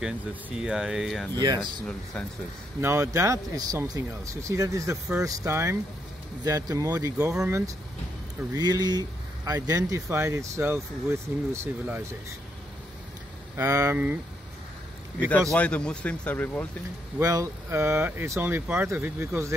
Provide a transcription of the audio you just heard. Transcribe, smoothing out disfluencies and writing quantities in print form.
Against the CAA and the national census. Now that is something else. You see, that is the first time that the Modi government really identified itself with Hindu civilization. Is that why the Muslims are revolting? Well, it's only part of it, because